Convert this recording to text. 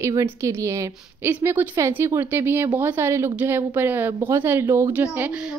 Events के लिए हैं। इसमें कुछ फैंसी कुर्ते भी हैं। बहुत सारे लोग जो है।